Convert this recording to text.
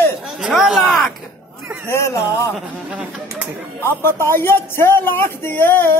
6 लाख। 6 लाख। आप बताइए, 6 लाख दिए।